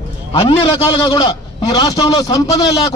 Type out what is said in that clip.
అన్ని రకాలుగా కూడా ఈ రాష్ట్రంలో సంపద లేకుండా.